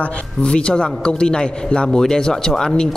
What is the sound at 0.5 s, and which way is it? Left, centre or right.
A man's voice, centre.